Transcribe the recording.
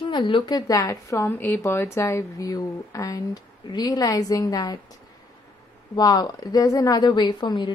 Taking a look at that from a bird's eye view and realizing that, wow, there's another way for me to